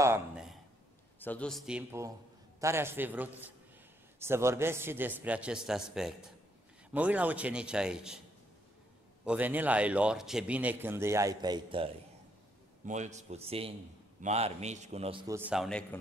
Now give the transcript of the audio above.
Doamne, s-a dus timpul, tare aș fi vrut să vorbesc și despre acest aspect. Mă uit la ucenici aici. O venit la ei lor, ce bine când îi ai pe ai tăi. Mulți, puțini, mari, mici, cunoscuți sau necunoscuți.